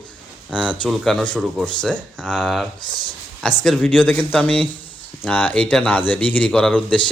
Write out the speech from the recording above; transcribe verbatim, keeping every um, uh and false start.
চুলকানো শুরু করছে। আর আজকের ভিডিওতে কিন্তু আমি এইটা না যে বিক্রি করার উদ্দেশ্যে।